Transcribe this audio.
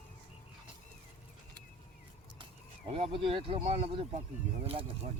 હવે આ બધું એટલો માલ ને બધું પાકી ગયું, હવે લાગે.